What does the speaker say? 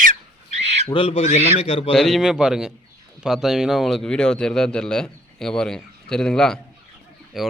உடல் பகுதி எல்லாமே கருப்பாக. கறியுமே பாருங்கள். பார்த்தீங்கன்னா உங்களுக்கு வீடியோவில் தெரியுதா தெரில. இங்கே பாருங்கள், தெரியுதுங்களா?